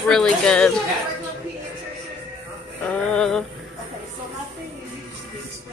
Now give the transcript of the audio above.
Really good.